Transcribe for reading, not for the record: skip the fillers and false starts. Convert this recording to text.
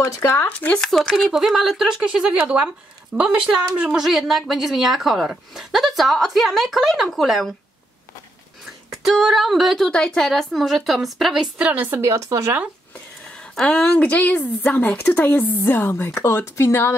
Słodka, jest słodka, nie powiem, ale troszkę się zawiodłam, bo myślałam, że może jednak będzie zmieniała kolor. No to co? Otwieramy kolejną kulę. Którą by tutaj teraz, może tą z prawej strony sobie otworzę. Gdzie jest zamek? Tutaj jest zamek. Odpinamy.